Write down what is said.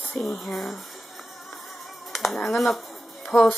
See here. And I'm gonna post.